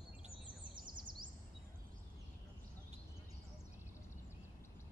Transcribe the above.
(no speech)